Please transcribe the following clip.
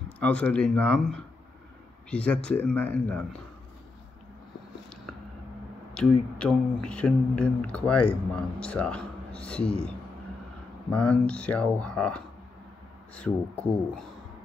Außer den Namen, die Sätze immer ändern. Dui Dong Shen Den Kwai Man Sa Si Man Xiao Ha Su Ku.